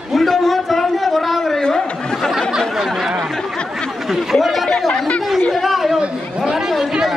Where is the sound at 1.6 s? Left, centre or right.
Centre.